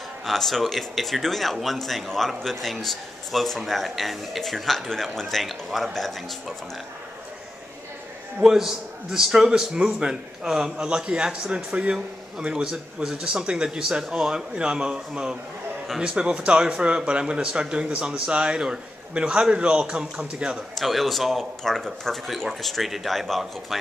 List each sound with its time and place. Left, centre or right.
0.2 s speech: centre
8.4 s speech: centre
10.9 s speech: right
20.7 s speech: centre